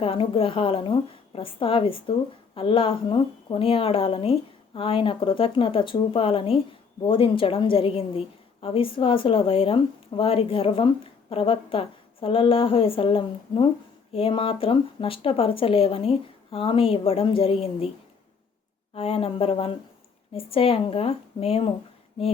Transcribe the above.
అనుగ్రహాలను ప్రస్తావిస్తూ అల్లాహ్ను కొనియాడాలని, ఆయన కృతజ్ఞత చూపాలని బోధించడం జరిగింది. అవిశ్వాసుల వైరం, వారి గర్వం ప్రవక్త సల్లల్లాహు అలైహి వసల్లంను ఏమాత్రం నష్టపరచలేవని హామీ ఇవ్వడం జరిగింది. ఆయా నంబర్ 1. నిశ్చయంగా మేము నీ.